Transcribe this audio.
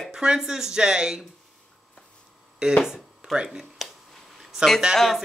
Princess J is pregnant. So with that being said,